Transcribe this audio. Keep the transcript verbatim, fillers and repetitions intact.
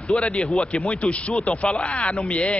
De rua que muitos chutam, falam, ah, não me